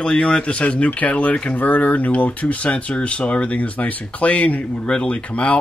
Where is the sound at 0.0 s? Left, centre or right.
Centre.